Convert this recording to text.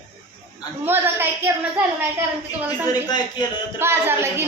मोदक काय करणं झालं नाही, कारण की तुम्हाला किती जरी सांगते काय केलं तर बाजारला गेली.